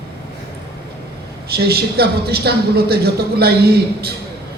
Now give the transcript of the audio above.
সেই শিক্ষা প্রতিষ্ঠানগুলোতে যতগুলা ইট,